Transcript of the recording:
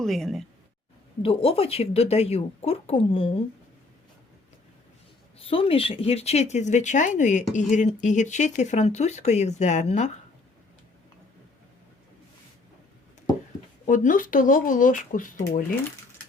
Цибулини. До овочів додаю куркуму, суміш гірчиці звичайної і гірчиці французької в зернах, 1 столову ложку солі.